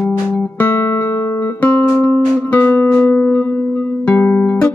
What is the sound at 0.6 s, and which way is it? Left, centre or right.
Music, left.